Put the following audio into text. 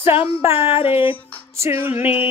Somebody to lean.